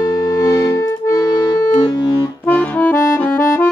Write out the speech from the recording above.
(no speech)